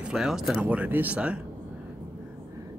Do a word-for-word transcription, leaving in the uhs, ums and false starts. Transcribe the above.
Flowers, don't know what it is though.